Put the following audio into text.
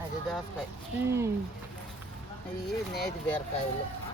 అది దోసకాయ. ఇవి నేతి బీరకాయలు.